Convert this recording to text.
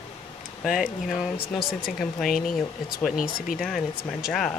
But, you know, it's no sense in complaining. It's what needs to be done. It's my job.